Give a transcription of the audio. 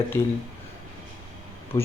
जिल्ह्यातील.